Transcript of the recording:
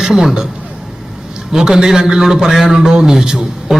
വിഷമമുണ്ട്. മോക്കെന്തെങ്കിലും അങ്കിളിനോട് പറയാനുണ്ടോ എന്ന് ചോദിച്ചു.